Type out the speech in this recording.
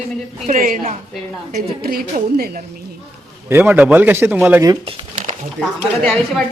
म्हणजे तीच प्रेरणा. असणार. प्रेरणा. ह्याची ट्री ठेवून देणार मी ही. हे मग डबल कसे तुम्हाला गिफ्ट? आम्हाला द्यावीशी वाटते.